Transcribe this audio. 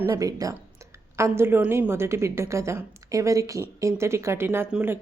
బిడ్డ, అందులోని మొదటి బిడ్డ కదా. ఎవరికి, ఎంతటి కఠినాత్ములకి.